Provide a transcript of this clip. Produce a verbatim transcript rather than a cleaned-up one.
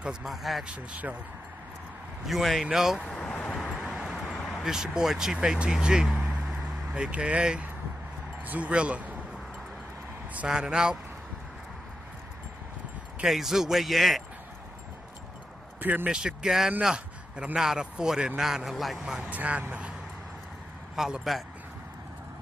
Cause my actions show. You ain't know. This your boy Chief A T G, A K A Zoorilla. Signing out. K-Zoo, where you at? Pure Michigan, and I'm not a forty-niner like Montana. Holla back.